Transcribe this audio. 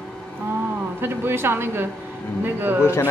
哦，它就不会像那个。不会像。